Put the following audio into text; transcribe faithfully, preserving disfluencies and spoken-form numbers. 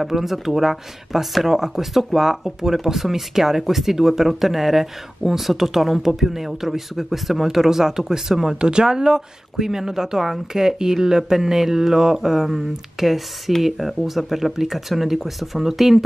Abbronzatura passerò a questo qua, oppure posso mischiare questi due per ottenere un sottotono un po' più neutro, visto che questo è molto rosato, questo è molto giallo. Qui mi hanno dato anche il pennello um, che si uh, usa per l'applicazione di questo fondotinta.